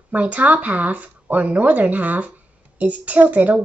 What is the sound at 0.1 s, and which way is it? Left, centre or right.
A woman's voice, right.